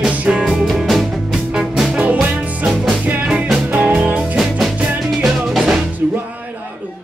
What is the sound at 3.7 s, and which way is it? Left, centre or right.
Music, right.